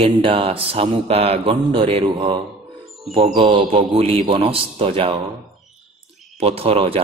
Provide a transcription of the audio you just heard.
ଗେଣ୍ଡା ଶାମୁକା ଗଣ୍ଡରେ ରୁହ, ବଗ ବଗୁଲି ବନସ୍ତ ଯାଅ। ପଥର।